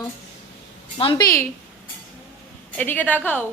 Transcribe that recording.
মাম্পি এদিকে দেখাও।